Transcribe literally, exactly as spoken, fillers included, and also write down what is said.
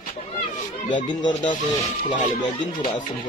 ব্যাগিন করে আছে খোলা হলে ব্যাগিন পুরো আসন।